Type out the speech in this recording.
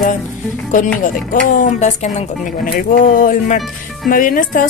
van conmigo de compras, que andan conmigo en el Walmart. Me habían estado